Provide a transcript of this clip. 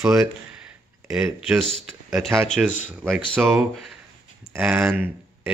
Foot. It just attaches like so, and